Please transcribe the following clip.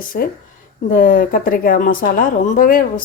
இந்த கத்திரிக்காய் மசாலா ரொம்பவே.